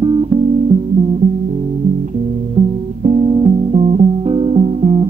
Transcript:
(no speech)